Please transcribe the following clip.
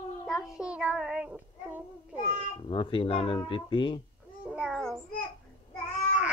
ما في نارن بيبي. ما في نانن بيبي؟ No.